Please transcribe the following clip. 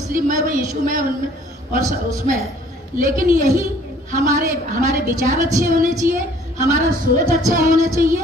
मुस्लिम है, वो यीशु में, उनमें और उसमें, लेकिन यही हमारे हमारे विचार अच्छे होने चाहिए, हमारा सोच अच्छा होना चाहिए।